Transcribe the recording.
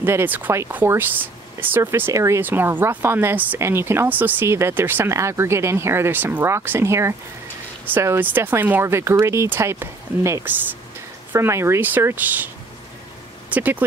that it's quite coarse. The surface area is more rough on this, and you can also see that there's some aggregate in here, there's some rocks in here. So it's definitely more of a gritty type mix. From my research, typically